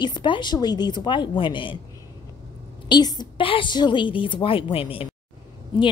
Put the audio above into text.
Especially these white women. Especially these white women. You